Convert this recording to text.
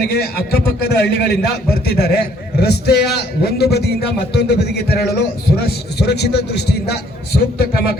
ಅಕ್ಕಪಕ್ಕದ ಹಳ್ಳಿಗಳಿಂದ ಬರ್ತಿದ್ದಾರೆ. ರಸ್ತೆಯ ಒಂದು ಬದಿಯಿಂದ ಮತ್ತೊಂದು ಬದಿಗೆ ತೆರಳಲು ಸುರಕ್ಷಿತ ದೃಷ್ಟಿಯಿಂದ ಸೂಕ್ತ ಕ್ರಮ.